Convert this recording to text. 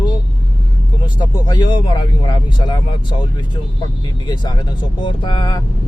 Kumusta po kayo? Maraming maraming salamat sa always yung pagbibigay sa akin ng suporta.